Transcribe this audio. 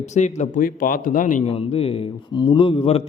வெப்சைட்டில் போய் பார்த்து தான் நீங்கள் வந்து முழு விவரத்தை.